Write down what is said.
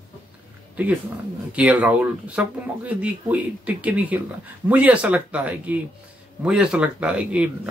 ठीक है, केएल राहुल, सबको मौके दिए, कोई टिक के नहीं खेल रहा। मुझे ऐसा लगता है कि।